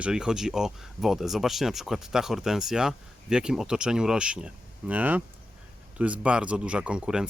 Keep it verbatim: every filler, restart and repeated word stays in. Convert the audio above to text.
Jeżeli chodzi o wodę. Zobaczcie na przykład ta hortensja, w jakim otoczeniu rośnie. Nie? Tu jest bardzo duża konkurencja.